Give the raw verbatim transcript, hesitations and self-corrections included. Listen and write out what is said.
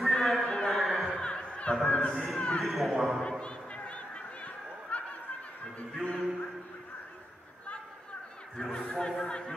Татами семь Худякова. Победил Тверсков.